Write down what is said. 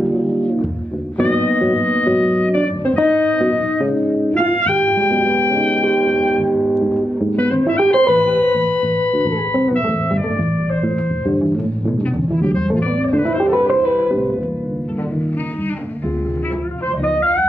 (no speech)